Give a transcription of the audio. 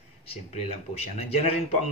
Simple lang po siya. Nandiyan na rin po ang